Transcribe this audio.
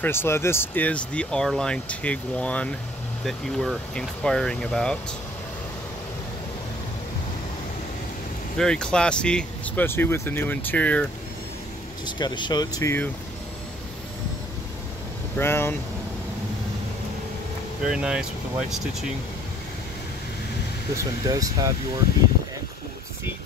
Chrysler. This is the R-Line Tiguan that you were inquiring about. Very classy, especially with the new interior. Just got to show it to you. The brown, very nice with the white stitching. This one does have your heated and cooled seats.